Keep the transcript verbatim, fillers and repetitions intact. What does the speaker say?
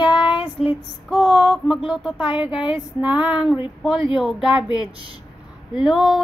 Guys, let's cook. Magluto tayo guys ng repolyo cabbage. Low.